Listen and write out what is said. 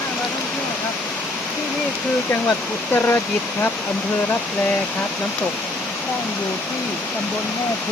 มาท่องเที่ยวครับ ที่นี่คือจังหวัดอุตรดิตถ์ครับอำเภอลับแลครับ น้ำตกตั้งอยู่ที่ตำบลแม่